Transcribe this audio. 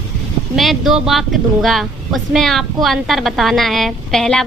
मैं दो वाक्य दूंगा, उसमें आपको अंतर बताना है। पहला।